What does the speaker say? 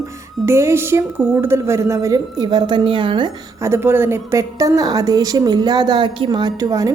ദേഷ്യം കൂടുതൽ വരുന്നവരും ഇവർ തന്നെയാണ്. അതുപോലെ തന്നെ പെട്ടെന്ന് ആ ദേഷ്യം ഇല്ലാതാക്കി മാറ്റുവാനും.